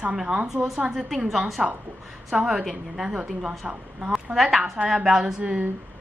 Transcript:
上面，好像说算是定妆效果，虽然会有点黏，但是有定妆效果。然后我在打算要不要就是。